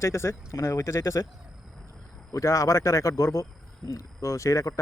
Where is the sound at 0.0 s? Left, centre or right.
Left.